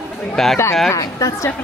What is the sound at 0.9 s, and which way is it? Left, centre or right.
Speech, left.